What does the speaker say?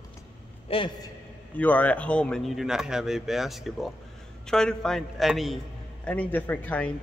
If you are at home and you do not have a basketball, try to find any different kind.